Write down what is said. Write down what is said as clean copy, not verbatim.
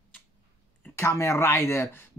Kamen Rider.